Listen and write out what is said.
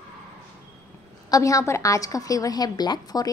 अब यहाँ पर आज का फ्लेवर है ब्लैक फॉरेस्ट।